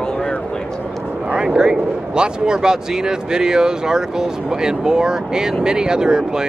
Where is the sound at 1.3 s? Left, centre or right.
Centre.